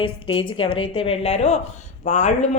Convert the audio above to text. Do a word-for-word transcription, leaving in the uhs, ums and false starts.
స్టేజ్కి ఎవరైతే వెళ్ళారో వాళ్ళు.